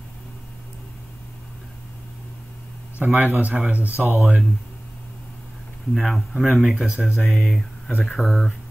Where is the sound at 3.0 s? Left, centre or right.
Right.